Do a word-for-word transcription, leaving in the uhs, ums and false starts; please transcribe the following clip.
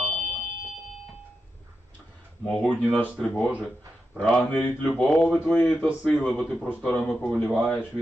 Могутній наш Стрибоже, прагне рід любови Твоєї та сили, бо Ти просторами повеліваєш.